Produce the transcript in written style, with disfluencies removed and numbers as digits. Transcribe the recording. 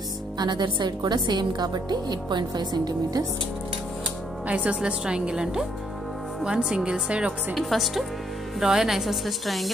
Another side కూడా same కాబట్టి 8.5 centimeters. Isosceles triangle అంటే one single side ఒక first draw an isosceles triangle.